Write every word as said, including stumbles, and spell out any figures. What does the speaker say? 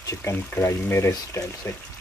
Chicken कढ़ाई मेरे style से।